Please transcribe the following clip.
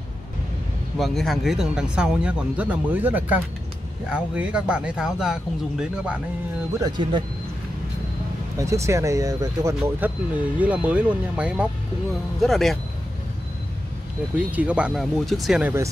Vâng, cái hàng ghế đằng sau nhé, còn rất là mới, rất là căng. Cái áo ghế các bạn ấy tháo ra không dùng đến, các bạn ấy vứt ở trên đây. Và chiếc xe này về cái phần nội thất như là mới luôn nha, máy móc cũng rất là đẹp. Quý anh chị các bạn mua chiếc xe này về.